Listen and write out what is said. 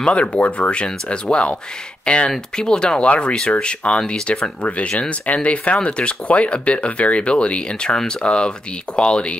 motherboard versions as well. And people have done a lot of research on these different revisions, and they found that there's quite a bit of variability in terms of the quality.